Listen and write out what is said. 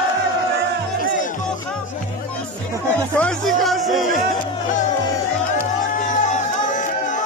Quasi, quasi.